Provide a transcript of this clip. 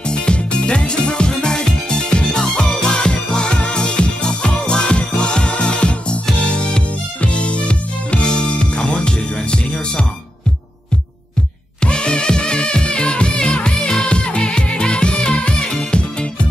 Dancing through the night. The whole wide world, the whole wide world. Come on, children, sing your song.